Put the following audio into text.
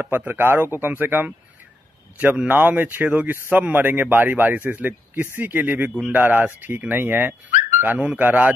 पत्रकारों को कम से कम जब नाव में छेद होगी सब मरेंगे बारी बारी से, इसलिए किसी के लिए भी गुंडा राज ठीक नहीं है। कानून का राज।